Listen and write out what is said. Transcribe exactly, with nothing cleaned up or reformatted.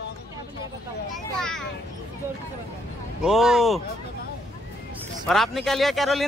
ओ, और आपने क्या लिया कैरोलिन?